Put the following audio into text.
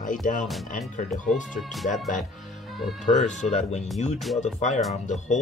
Tie down and anchor the holster to that bag or purse so that when you draw the firearm, the